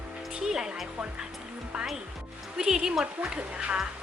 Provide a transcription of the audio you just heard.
ที่หลายๆ คนอาจจะลืมไป วิธีที่มดพูดถึงนะคะ